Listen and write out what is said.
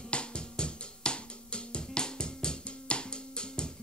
(no speech)